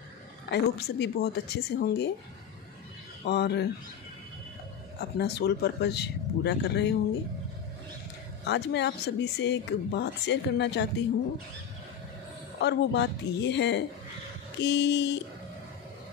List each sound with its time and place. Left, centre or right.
0.5 s speech: left
3.3 s speech: left
5.1 s speech: left
8.5 s speech: left
12.5 s speech: left